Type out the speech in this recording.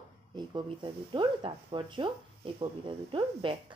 এই কবিতা দুটোর তাৎপর্য, এই কবিতা দুটোর ব্যাখ্যা।